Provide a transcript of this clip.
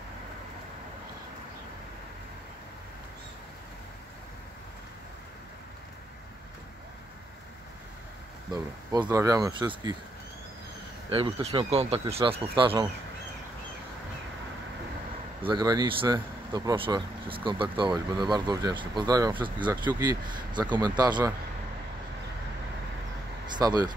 Dobra, pozdrawiamy wszystkich. Jakby ktoś miał kontakt, jeszcze raz powtarzam, zagraniczny, to proszę się skontaktować, będę bardzo wdzięczny. Pozdrawiam wszystkich za kciuki, za komentarze. Stado jest.